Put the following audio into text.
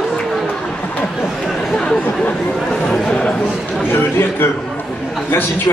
Je veux dire que la situation.